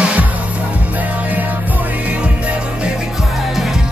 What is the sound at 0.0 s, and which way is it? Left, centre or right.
Music, right.